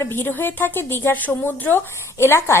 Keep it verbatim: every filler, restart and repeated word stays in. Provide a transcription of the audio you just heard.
ভিড় হয়ে থাকে দীঘার সমুদ্র এলাকায়।